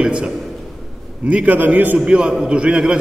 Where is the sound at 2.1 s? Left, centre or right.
Centre.